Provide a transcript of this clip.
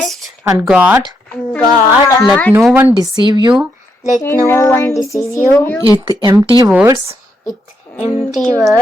And God. And God. Let no one deceive you. Let no one deceive you with empty words. With empty words.